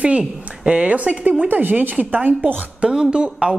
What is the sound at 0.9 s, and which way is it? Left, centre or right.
Speech, right.